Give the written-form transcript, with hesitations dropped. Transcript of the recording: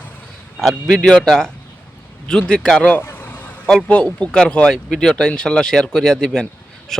আর ভিডিওটা যদি কারো অল্প উপকার হয়, ভিডিওটা ইনশাল্লাহ শেয়ার করিয়া দিবেন।